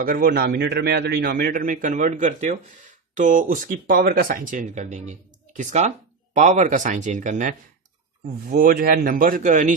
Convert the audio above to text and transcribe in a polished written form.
अगर वो नॉमिनेटर में या तो डिनोमिनेटर में कन्वर्ट करते हो तो उसकी पावर का साइन चेंज कर देंगे। किसका? पावर का साइन चेंज करना है। वो जो है नंबर नहीं।